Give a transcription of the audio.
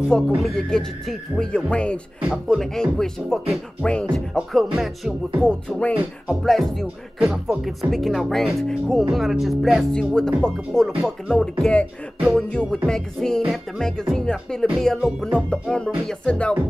Fuck with me, you get your teeth rearranged. I'm full of anguish and fucking range. I'll come at you with full terrain. I'll blast you, cause I'm fucking speaking I rant. Who am I to just blast you with a fucking full of fucking loaded gat? Blowing you with magazine after magazine. I feel it me, I'll open up the armory. I send out.